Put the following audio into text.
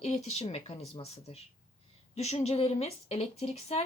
iletişim mekanizmasıdır. Düşüncelerimiz elektriksel